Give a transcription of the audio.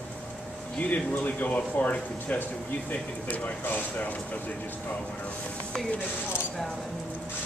You didn't really go up hard and contest it. Were you thinking that they might call a foul because they just called one earlier? I figured they'd call a foul, and then.